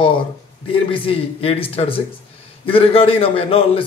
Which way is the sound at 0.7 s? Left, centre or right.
Left.